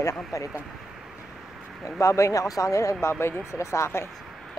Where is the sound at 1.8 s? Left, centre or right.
Left.